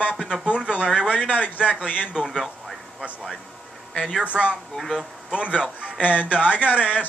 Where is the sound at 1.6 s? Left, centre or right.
Right.